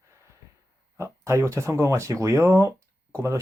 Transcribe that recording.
다이어트 성공하시고요. 고마도.